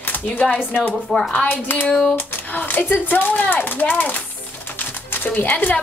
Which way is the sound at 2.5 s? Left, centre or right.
Left.